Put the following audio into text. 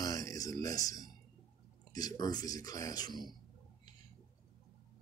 Is a lesson. This earth is a classroom.